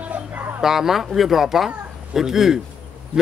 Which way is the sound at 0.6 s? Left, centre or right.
Centre.